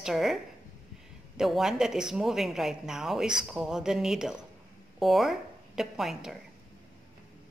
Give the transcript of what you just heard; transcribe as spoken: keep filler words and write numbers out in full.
The one that is moving right now is called the needle or the pointer.